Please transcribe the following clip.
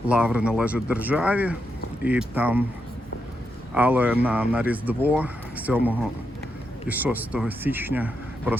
Лаври належать державі, і там, але на Різдво 7 і 6 січня.